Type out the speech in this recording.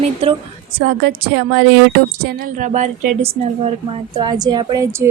મિત્રો, સ્વાગત છે અમારી YouTube channel Rabari traditional વર્કમાં. તો આજે આપણે જે